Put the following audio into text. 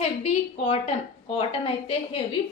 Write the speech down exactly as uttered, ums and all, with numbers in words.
Heavy cotton, cotton అయితే heavy.